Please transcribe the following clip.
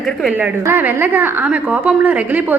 దగ్గరికి వెళ్ళాడు. అలా వెళ్ళగా ఆమె కోపంలో రగిలిపోతూ.